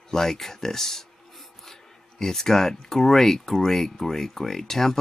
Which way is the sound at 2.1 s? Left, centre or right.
Centre.